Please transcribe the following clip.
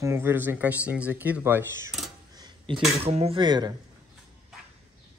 Remover os encaixezinhos aqui de baixo. E tive de remover.